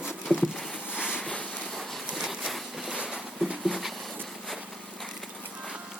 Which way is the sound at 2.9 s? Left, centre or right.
Right.